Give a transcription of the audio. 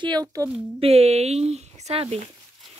Que eu tô bem, sabe?